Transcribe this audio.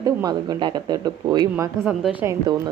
ഉമ്മ അതും കൊണ്ട് അകത്തോട്ട് പോയി. ഉമ്മാക്ക് സന്തോഷമായി തോന്നുന്നു.